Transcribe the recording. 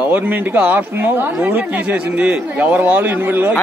Government కి option 3 తీసేసింది. ఎవరు వాళ్ళు ఇండివిజువల్.